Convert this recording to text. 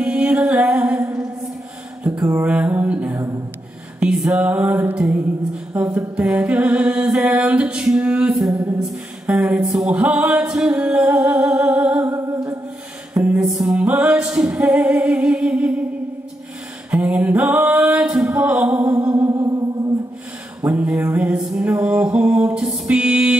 The last. Look around now. These are the days of the beggars and the choosers, and it's so hard to love, and there's so much to hate. Hanging on to hope when there is no hope to speak.